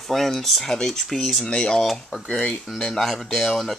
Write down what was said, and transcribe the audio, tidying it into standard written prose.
Friends have HPs and they all are great, and then I have a Dell and a